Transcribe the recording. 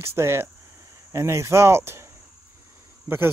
That, and they thought because